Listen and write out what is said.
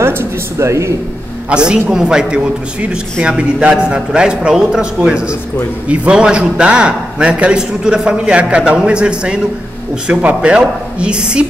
Disso daí, Assim como vai ter outros filhos que têm habilidades naturais para outras coisas. E vão ajudar naquela estrutura familiar, cada um exercendo o seu papel e se